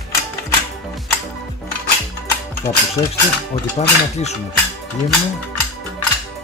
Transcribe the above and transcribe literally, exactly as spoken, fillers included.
Θα προσέξετε ότι πάμε να κλείσουμε. Κλείνουμε.